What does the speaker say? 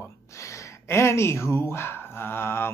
Anywho,